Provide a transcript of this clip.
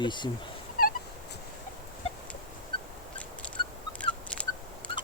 8.